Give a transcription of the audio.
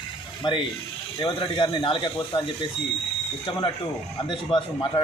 మరి రేవంత్ రెడ్డి గారిని నాలుక కోస్తా అని చెప్పేసి ఇష్టమున్నట్టు అందె సుభాష్ మాట్లాడడం.